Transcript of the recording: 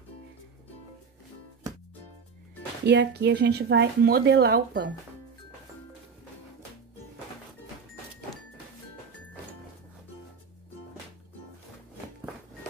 E aqui a gente vai modelar o pão.